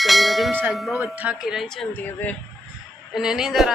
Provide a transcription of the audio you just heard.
રીમસા બહુ જ થાકી રહી છે ને, હવે એને નીંદર.